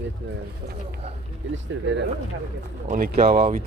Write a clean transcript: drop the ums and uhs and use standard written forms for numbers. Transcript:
Kelishtirib beraman. 12 ava.